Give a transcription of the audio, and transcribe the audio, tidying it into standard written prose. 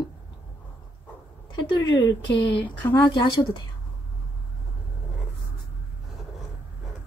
테두리를 이렇게 강하게 하셔도 돼요.